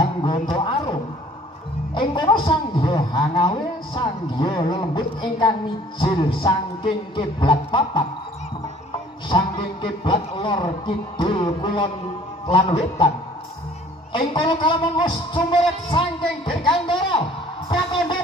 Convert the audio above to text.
Gondo arum. Ing kono sanghyang hangawe sanghyang lelembut ingkang mijil saking kiblat papat, saking kiblat lor kidul Kulon lan wetan. Ing kono kalamun wis cumurut saking Dirgantara pratandha.